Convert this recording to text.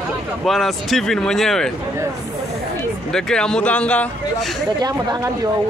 Bwana Steven mwenyewe. Ndeke ya Muthanga. Ndeke ya Muthanga ndio.